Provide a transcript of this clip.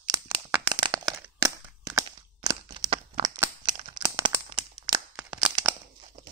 (no speech)